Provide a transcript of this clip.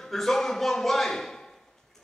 There's only one way.